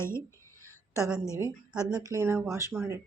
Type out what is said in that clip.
ತಗೊಂಡೀವಿ. ಅದನ್ನ ಕ್ಲೀನಾಗಿ ವಾಶ್ ಮಾಡಿ.